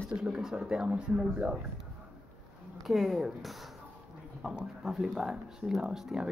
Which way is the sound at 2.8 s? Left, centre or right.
Centre.